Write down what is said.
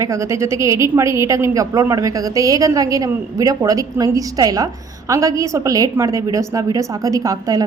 ಬೇಕಾಗುತ್ತೆ. ಜೊತೆಗೆ ಎಡಿಟ್ ಮಾಡಿ ನೀಟಾಗಿ ನಿಮಗೆ ಅಪ್ಲೋಡ್ ಮಾಡಬೇಕಾಗುತ್ತೆ. ಹೇಗಂದ್ರೆ ಹಂಗೆ ನಮ್ಮ ವೀಡಿಯೋ ಕೊಡೋದಕ್ಕೆ ನಂಗೆ ಇಷ್ಟ ಇಲ್ಲ. ಹಂಗಾಗಿ ಸ್ವಲ್ಪ ಲೇಟ್ ಮಾಡಿದೆ ವೀಡಿಯೋಸ್ ಹಾಕೋದಕ್ಕೆ ಆಗ್ತಾಯಿಲ್ಲ.